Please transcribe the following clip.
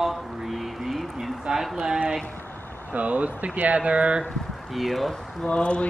Breathing, inside leg, toes together, heel slowly.